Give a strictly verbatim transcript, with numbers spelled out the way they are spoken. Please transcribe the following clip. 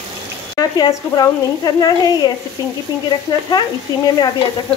यहाँ प्याज को ब्राउन नहीं करना है, ये ऐसे पिंकी पिंकी रखना था। इसी में मैं अभी अदरक।